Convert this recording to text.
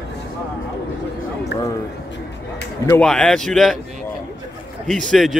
You know why I asked you that? He said your